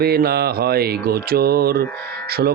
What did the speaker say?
না হয় গোচর। শ্লোক।